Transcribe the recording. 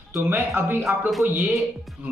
तो मैं अभी आप लोग को ये